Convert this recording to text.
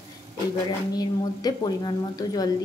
এইবারে আমি এর মধ্যে পরিমাণ মতো জল।